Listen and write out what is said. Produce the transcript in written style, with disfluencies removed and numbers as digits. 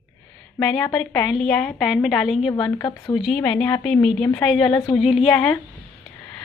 मैंने यहाँ पर एक पैन लिया है। पैन में डालेंगे 1 कप सूजी। मैंने यहाँ पे मीडियम साइज़ वाला सूजी लिया है।